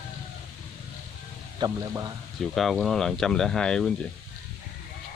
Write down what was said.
103. Chiều cao của nó là 102 quý anh chị.